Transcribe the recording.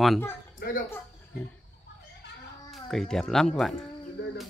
Cây đẹp lắm các bạn.